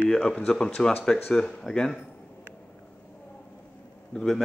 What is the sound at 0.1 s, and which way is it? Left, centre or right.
Speech, centre.